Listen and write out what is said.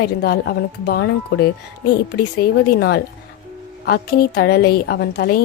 இருந்தால் அவனுக்கு பானம் கொடு. நீ இப்படி செய்வதினால் அக்கினி தழலை அவன் தலை.